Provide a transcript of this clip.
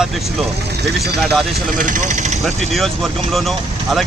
అధ్యక్షులు జగదీశ్వర్ నాయుడు ఆదేశాల మేరకు ప్రతి నియోజకవర్గంలోనూ అలాగే.